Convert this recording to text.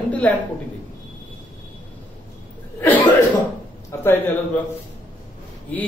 Land ಕೊಟ್ಟಿದ್ದೀವಿ. ಅರ್ಥ ಆಯ್ತಾ ಎಲ್ಲರಿಗೂ? ಈ